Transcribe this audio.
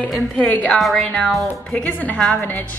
And Pig out right now. Pig isn't having it.